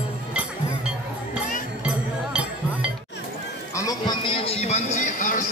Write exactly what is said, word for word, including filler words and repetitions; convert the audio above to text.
Alok Pangni Chibanchi R.